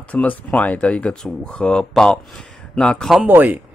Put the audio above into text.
Optimus Prime 的一个组合包。那 Convoy。